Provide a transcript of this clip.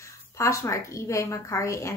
Poshmark, eBay, Mercari, and